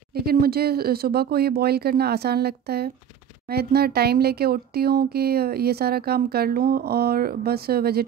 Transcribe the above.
लेकिन मुझे सुबह को ही बॉईल करना आसान लगता है। मैं इतना टाइम लेके उठती हूँ कि ये सारा काम कर लूँ और बस।